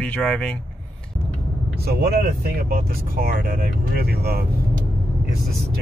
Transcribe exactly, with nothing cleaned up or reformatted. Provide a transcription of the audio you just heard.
Driving. So one other thing about this car that I really love is the steering.